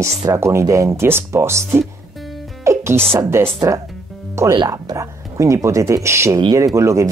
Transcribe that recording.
Sinistra con i denti esposti e Kiss a destra con le labbra. Quindi potete scegliere quello che